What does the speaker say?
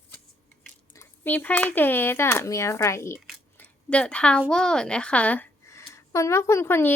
มีไพ่ Death อะมีอะไรอีก The Tower นะคะ มนว่าคนคนนี้